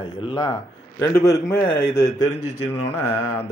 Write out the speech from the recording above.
எல்லாம் ரெண்டு பேருக்குமே இது தெரிஞ்சிச்சுன்னொன்னே அந்த.